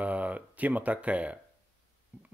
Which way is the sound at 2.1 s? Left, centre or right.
Right.